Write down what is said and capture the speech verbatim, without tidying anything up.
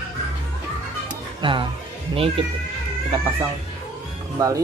Nah, ini kita, kita pasang kembali.